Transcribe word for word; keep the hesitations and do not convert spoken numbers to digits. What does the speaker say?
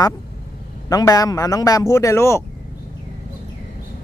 น้องแบมอ่ะน้องแบมพูดได้ลูก